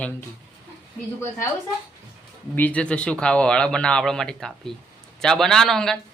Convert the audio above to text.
Thank you. બીજું કોઈ ખાવું છે? બીજું તો શું ખાવો? હળા બનાવો આપણા માટે કાફી. ચા બનાવવાનો હંગાત.